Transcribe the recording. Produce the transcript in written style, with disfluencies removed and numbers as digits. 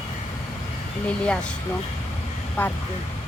Lily আসলো পার্কে।